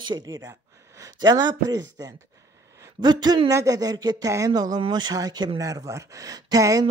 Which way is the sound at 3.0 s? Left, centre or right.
Centre.